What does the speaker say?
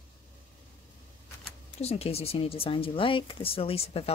Just in case you see any designs you like. This is Elisa Pavel.